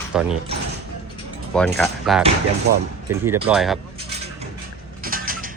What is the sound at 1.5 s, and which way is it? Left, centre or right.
Speech, centre.